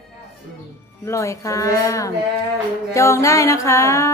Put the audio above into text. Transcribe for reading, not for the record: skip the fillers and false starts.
อร่อยค่ะ แดงแดง จองได้นะคะ